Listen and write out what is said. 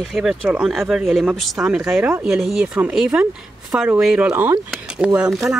Favorite roll on ever يلي ما بستعمل غيرها، يلي هي from Avon Far Away roll on، ومطلعه.